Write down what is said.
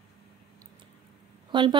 Juan.